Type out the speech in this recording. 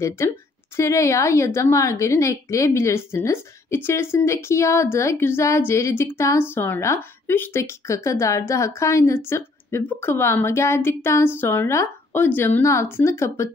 Tereyağı ya da margarin ekleyebilirsiniz. İçerisindeki yağ da güzelce eridikten sonra 3 dakika kadar daha kaynatıp ve bu kıvama geldikten sonra ocağımın altını kapatıyorum.